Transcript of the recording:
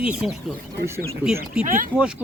8 штук. 8 штук. Під кошку.